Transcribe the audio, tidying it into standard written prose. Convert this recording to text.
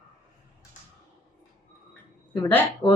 ഇവിടെ.